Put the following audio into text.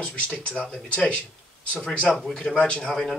as we stick to that limitation. So for example, we could imagine having a